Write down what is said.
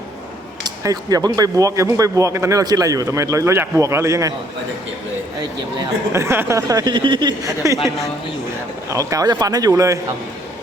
ให้อย่าเพิ่งไปบวกอย่าเพิ่งไปบวกตอนนี้เราคิดอะไรอยู่ทำไมเราอยากบวกแล้วหรือยังไง ก็จะเก็บเลย เอ้ยเก็บเลยครับ เขาจะฟันเราให้อยู่เลยครับ เอากะว่าจะฟันให้อยู่เลย ครับ